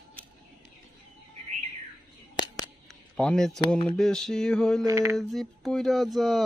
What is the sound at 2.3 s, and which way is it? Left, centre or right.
Scissors, centre.